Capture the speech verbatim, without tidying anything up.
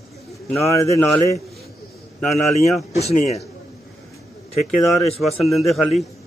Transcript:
ना एह्दे नाले, ना नालियां, कुछ नहीं ऐ। ठेकेदार आश्वासन दिंदे खाली।